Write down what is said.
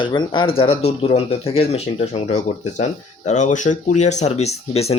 আসবেন। আর যারা দূর দূরান্ত থেকে মেশিনটা সংগ্রহ করতে চান তারা অবশ্যই কুরিয়ার সার্ভিস বেছে।